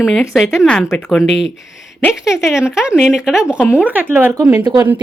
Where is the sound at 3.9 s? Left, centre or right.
Right.